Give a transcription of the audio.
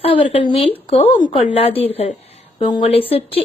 அவர்கள் மேல் கோபம் கொள்ளாதீர்கள். உங்களை சுற்றி